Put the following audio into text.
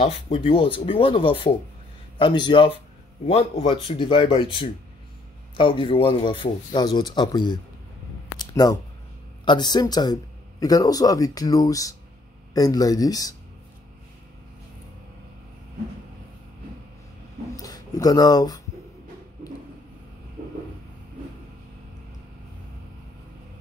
Half will be what? Will be 1 over 4. That means you have 1 over 2 divided by 2. That will give you 1 over 4. That's what happened here. Now, at the same time, you can also have a closed end like this. You can have